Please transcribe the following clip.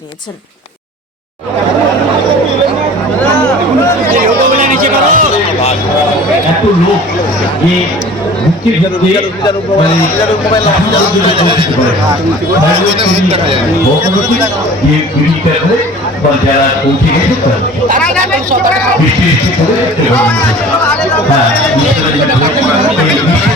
নিয়েছেন। এত লোক যে ঘুরতে ঘুরতে মানে পৌঁছতে পারে না। যে বিড়িটা করে বা যারা পৌঁছে গেছে তারা বৃষ্টি বৃষ্টি করে, হ্যাঁ।